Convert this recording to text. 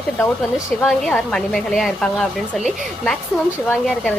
Doubt வந்து Shivangi R மணிமேகலையாக இருப்பாங்க அப்படின்னு சொல்லி. மேக்ஸிமம் சிவாங்கியாக இருக்கிறது.